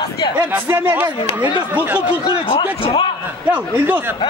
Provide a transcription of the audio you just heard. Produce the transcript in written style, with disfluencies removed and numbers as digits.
Эми тиземе, Элдос, булку булку эле чыгып кетчи. Я, Элдос.